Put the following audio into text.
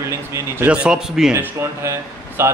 Buildings भी है नीचे। अच्छा, शॉप्स भी हैं, रेस्टोरेंट है।